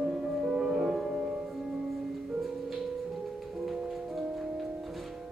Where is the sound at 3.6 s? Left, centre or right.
Centre.